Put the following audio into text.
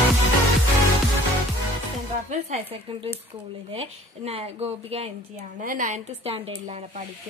Saint Raphael's higher secondary സ്കൂളിലെ Gopika MG ആണ്. 9th സ്റ്റാൻഡേർഡിലാണ് പഠിക്കുന്നത്.